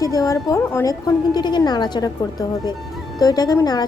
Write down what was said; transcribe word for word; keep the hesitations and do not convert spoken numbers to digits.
দেওয়ার পর অনেকক্ষণ কিন্তু এটাকে নাড়াচাড়া করতে হবে। তো এটাকে আমি নাড়া।